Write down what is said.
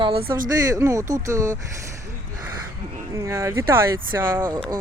Завжди, ну, тут вітається.